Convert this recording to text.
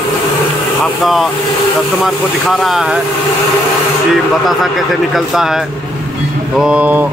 आपका कस्टमर को दिखा रहा है कि बतासा कैसे निकलता है। तो।